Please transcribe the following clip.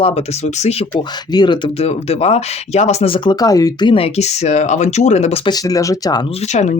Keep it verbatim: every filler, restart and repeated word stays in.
Розслабити свою психіку, вірити в дива. Я вас не закликаю йти на якісь авантюри, небезпечні для життя. Ну, звичайно,